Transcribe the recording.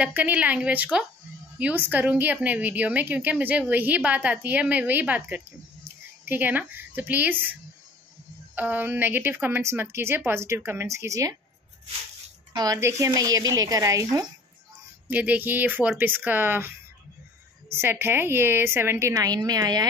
Deccani language को use करूँगी अपने वीडियो में, क्योंकि मुझे वही बात आती है, मैं वही बात करती हूँ, ठीक है ना। तो please negative comments मत कीजिए, पॉजिटिव कमेंट्स कीजिए। और देखिए मैं ये भी लेकर आई हूँ, ये देखिए ये 4 पीस का सेट है, ये 79 में आया है।